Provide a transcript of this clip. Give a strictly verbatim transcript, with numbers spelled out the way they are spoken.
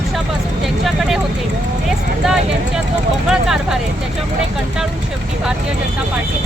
वर्षापासून ज्यांच्याकडे होते ते सुद्धा यांच्या जो भोंगळ कारभार आहे त्याच्यामुळे कंटाळून शेवटी भारतीय जनता पार्टी.